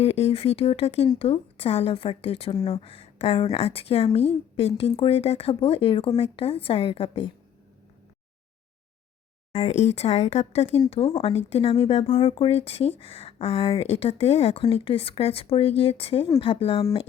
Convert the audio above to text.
এই ভিডিওটা কিন্তু চা লাভারদের জন্য, কারণ আজকে আমি পেন্টিং করে দেখাবো এরকম একটা চায়ের কাপে। আর এই চায়ের কাপটা কিন্তু অনেকদিন আমি ব্যবহার করেছি, আর এটাতে এখন একটু স্ক্র্যাচ পড়ে গিয়েছে। ভাবলাম।